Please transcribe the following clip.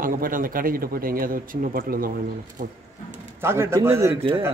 அங்கே போயிட்டு அந்த கடைக்கிட்ட போயிட்டு எங்கேயாவது ஒரு சின்ன பாட்டில் இருந்தால் வாங்கணும். சாக்லேட் சின்னது இருக்கு.